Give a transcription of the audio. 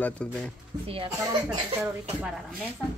Platos, ve. Sí, acá vamos a empezar ahorita para la mesa.